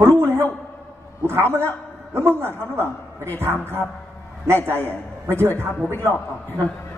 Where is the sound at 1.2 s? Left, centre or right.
Right.